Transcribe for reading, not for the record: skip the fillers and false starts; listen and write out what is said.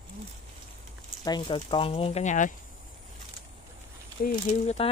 Đang còn luôn cả nhà ơi. Cái hiu cho ta.